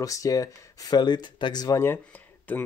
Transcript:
Prostě felit takzvaně. Ten